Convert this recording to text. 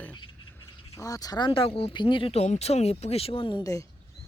아, 잘한다고 비닐도 엄청 예쁘게 씌웠는데.